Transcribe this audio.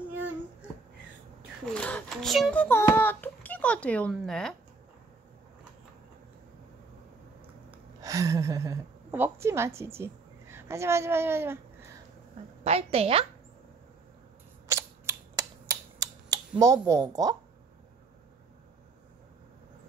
친구가 토끼가 되었네. 먹지 마, 지지. 하지마, 하지마, 하지마, 하지마. 빨대야? 뭐 먹어?